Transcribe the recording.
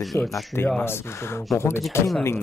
になっています。もう本当に近隣。